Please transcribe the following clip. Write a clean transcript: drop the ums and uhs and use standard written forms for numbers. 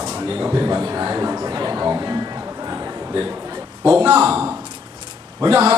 วันนี้ก็เป็นวันคล้ายวันสมรสของ สมเด็จ ปงเนาะ ผมจะ